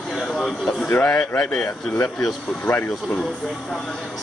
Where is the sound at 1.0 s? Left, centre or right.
Left.